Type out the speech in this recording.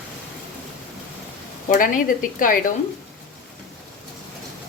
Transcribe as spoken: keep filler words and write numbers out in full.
உடனே இது திக்காயிடும்.